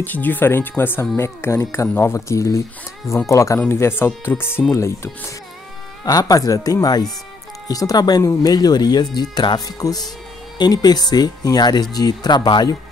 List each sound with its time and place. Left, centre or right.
0.0 s speech: left
3.7 s speech: left
6.0 s speech: left